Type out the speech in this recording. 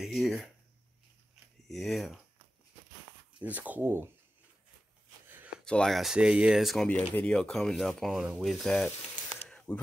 Here. Yeah. It's cool. So like I said, yeah, it's gonna be a video coming up on a WizApp. We